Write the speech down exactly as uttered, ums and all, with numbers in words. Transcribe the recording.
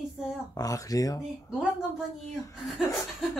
있어요. 아, 그래요? 네, 노란 간판이에요.